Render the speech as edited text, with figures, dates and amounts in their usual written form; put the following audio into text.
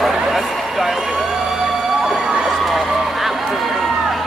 Dilated. Small.